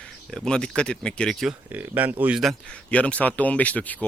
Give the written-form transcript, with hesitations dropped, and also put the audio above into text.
Buna dikkat etmek gerekiyor. Ben o yüzden yarım saatte 15 dakika.